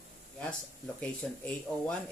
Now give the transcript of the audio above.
Yes, location A01,